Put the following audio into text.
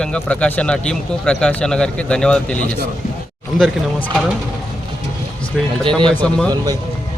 ప్రకాష్ అన్న టీంకు, ప్రకాష్ అన్న గారికి ధన్యవాదాలు తెలియజేస్తాం. అందరికీ నమస్కారం. శ్రీ కట్టమైసమ్మ.